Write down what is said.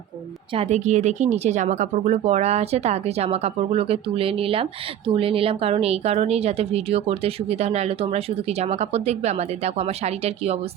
ছাদে গিয়ে দেখি নিচে জামা কাপড়গুলো পরা আছে, তা আগে জামা কাপড়গুলোকে তুলে নিলাম কারণ এই কারণেই যাতে ভিডিও করতে সুবিধা, নাহলে তোমরা শুধু কি জামা কাপড় দেখবে আমাদের। দেখো আমার শাড়িটার কী অবস্থা।